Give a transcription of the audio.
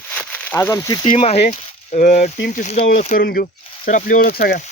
आज आमची टीम आहे, टीमची सुद्धा ओळख करून घेऊ. सर, आपली ओळख सांगा.